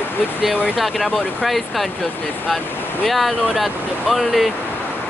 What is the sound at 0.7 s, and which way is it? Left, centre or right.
Speech, centre.